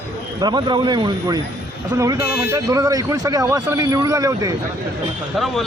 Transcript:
भ्रमात राहू नये म्हणून कोणी, असं नवनीत राणा म्हणतात. 2019 साली हवा असताना मी निवडून आले होते. खरं.